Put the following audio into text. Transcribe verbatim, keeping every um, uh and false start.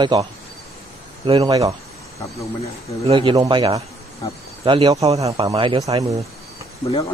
ก่อนเลยลงไปก่อน ครับลงมาเนี่ย เลยกี่ลงไปกะ ครับ แล้วเลี้ยวเข้าทางป่าไม้เลี้ยวซ้ายมือ มันเลี้ยว